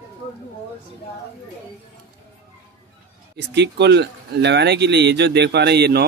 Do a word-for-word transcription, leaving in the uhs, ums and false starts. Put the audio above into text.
इस किक को लगाने के लिए ये जो देख पा रहे हैं ये नॉब।